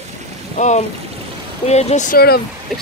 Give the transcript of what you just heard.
We are just sort of